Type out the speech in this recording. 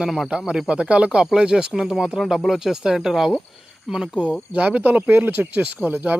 అనమాట. మరి పథకాలకు అప్లై చేసుకున్నంత మాత్రం డబ్బులు వచ్చేస్తాయంటే రావు. మనకు జాబితాలో పేర్లు చెక్ చేసుకోవాలి.